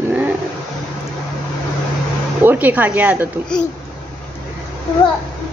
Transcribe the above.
और क्या खा के आया था तू?